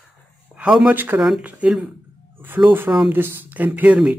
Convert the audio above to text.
How much current will flow from this amperemeter?